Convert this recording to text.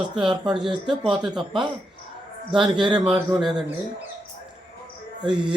ఏర్పాటు చేస్తే పోతాయి తప్ప దానికి వేరే మార్గం లేదండి. అది.